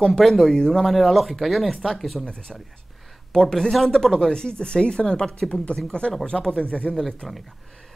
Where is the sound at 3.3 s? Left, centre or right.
Centre.